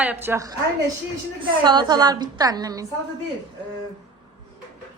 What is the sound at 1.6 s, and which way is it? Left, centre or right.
A woman's voice, centre.